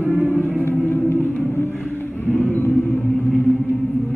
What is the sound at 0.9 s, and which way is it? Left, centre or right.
Music, left.